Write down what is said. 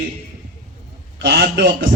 Card.